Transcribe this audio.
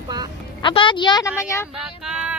Apa dia namanya? Ayam bakar.